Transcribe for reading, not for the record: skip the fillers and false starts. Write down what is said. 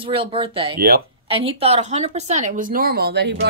Real birthday. Yep. And he thought 100% it was normal that he brought